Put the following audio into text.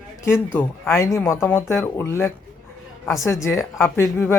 কিন্তু আইনি মতামতের উল্লেখ আছে যে আপিল বিভাগ।